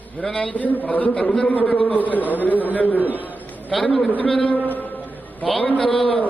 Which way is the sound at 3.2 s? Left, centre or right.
Left.